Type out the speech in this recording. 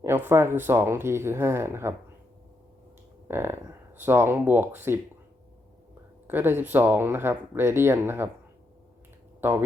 อัลฟาคือ 2 t คือ 5 นะครับ2บวก10 ก็ได้ 12 นะครับ เรเดียนนะครับ ต่อ